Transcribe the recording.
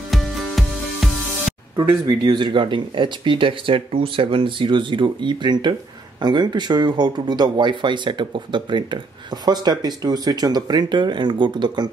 Today's video is regarding HP DeskJet 2700E printer. I'm going to show you how to do the Wi-Fi setup of the printer. The first step is to switch on the printer and go to the control.